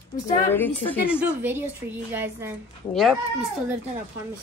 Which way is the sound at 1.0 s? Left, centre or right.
Centre.